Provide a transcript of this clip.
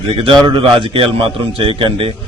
దిగజారుడు రాజకీయాలు మాత్రం చేయకండి.